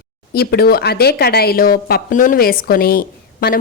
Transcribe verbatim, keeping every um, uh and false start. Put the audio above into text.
ఇప్పుడు అదే కడాయిలో పప్పు నూనె వేసుకొని మనం.